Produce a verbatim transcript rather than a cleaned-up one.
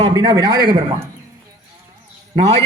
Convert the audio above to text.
அப்படின்னா விநாயக பெருமான். நாய.